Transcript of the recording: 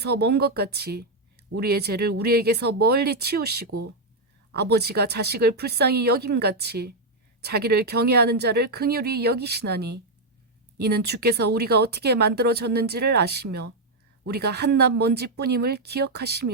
먼 것 같이 우리의 죄를 우리에게서 멀리 치우시고 아버지가 자식을 불쌍히 여김같이 자기를 경외하는 자를 긍휼히 여기시나니 이는 주께서 우리가 어떻게 만들어졌는지를 아시며 우리가 한낱 먼지뿐임을 기억하심이라.